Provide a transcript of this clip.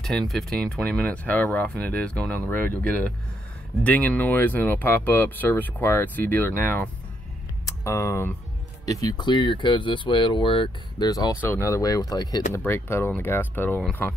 10, 15, 20 minutes, however often it is going down the road, you'll get a dinging noise and it'll pop up, service required, see dealer now. If you clear your codes this way, it'll work. There's also another way with like hitting the brake pedal and the gas pedal and honking.